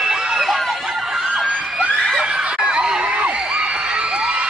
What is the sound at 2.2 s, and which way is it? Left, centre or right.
Snicker, right.